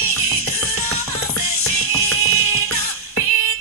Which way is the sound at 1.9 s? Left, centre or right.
Left.